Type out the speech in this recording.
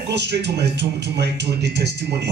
Go straight to the testimony.